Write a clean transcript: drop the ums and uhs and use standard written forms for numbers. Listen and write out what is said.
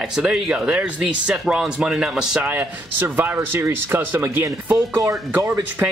So there you go. There's the Seth Rollins Monday Night Messiah Survivor Series custom. Again, folk art, garbage paint.